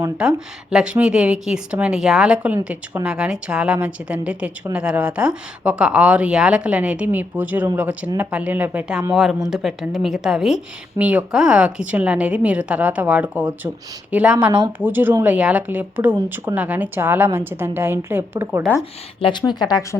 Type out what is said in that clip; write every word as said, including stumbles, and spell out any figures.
ఉంటాం. లక్ష్మీదేవికి ఇష్టమైన యాలకులను తెచ్చుకున్నా కానీ చాలా మంచిదండి. తెచ్చుకున్న తర్వాత ఒక ఆరు యాలకులు అనేది మీ పూజ రూమ్లో ఒక చిన్న పల్లెంలో పెట్టి అమ్మవారి ముందు పెట్టండి. మిగతావి మీ యొక్క కిచెన్లో అనేది మీరు తర్వాత వాడుకోవచ్చు. ఇలా మనం పూజ రూమ్లో యాలకులు ఎప్పుడు ఉంచుకున్నా కానీ చాలా మంచిదండి. ఆ ఇంట్లో ఎప్పుడు కూడా లక్ష్మీ కటాక్షం.